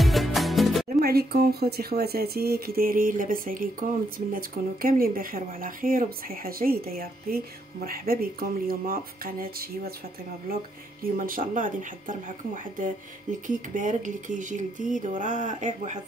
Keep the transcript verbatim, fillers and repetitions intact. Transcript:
السلام عليكم خوتي خواتاتي، كي دايرين؟ لاباس عليكم؟ نتمنى تكونوا كاملين بخير وعلى خير وبصحيحه جيدة يا ربي. ومرحبا بكم اليوم في قناة شهيوات فاطمة فلوغ. اليوم ان شاء الله غادي نحضر معكم واحد الكيك بارد اللي كيجي لذيذ ورائع بواحد.